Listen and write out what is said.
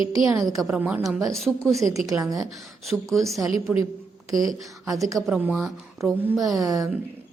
கெட்டியானதுக்கப்புறமா நம்ம சுக்கு சேர்த்திக்கலாங்க. சுக்கு சளி பிடிக்கு, அதுக்கப்புறமா ரொம்ப.